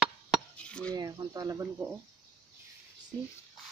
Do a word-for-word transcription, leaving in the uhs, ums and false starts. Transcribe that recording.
Yeah, hoàn toàn là vân gỗ.